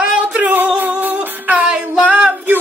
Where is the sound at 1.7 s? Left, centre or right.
Right.